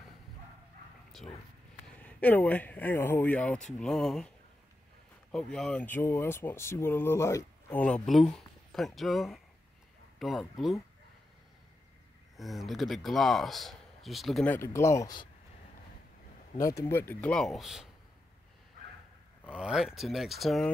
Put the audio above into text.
So anyway, I ain't gonna hold y'all too long. Hope y'all enjoy. I just want to see what it look like on a blue paint job. Dark blue. And look at the gloss. Just looking at the gloss. Nothing but the gloss. All right, till next time.